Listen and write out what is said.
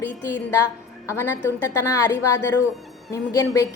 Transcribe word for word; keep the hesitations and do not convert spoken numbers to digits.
ಪ್ರೀತಿಯಿಂದ ಅವನ ತುಂಟತನ ಅರಿವಾದರೂ ನಿಮಗೇನು ಬೇಕಿತ್ತು?